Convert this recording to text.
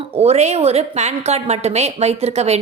ஒரே ஒரு pan card மட்டுமே வைத்திருக்க வேண்டும்.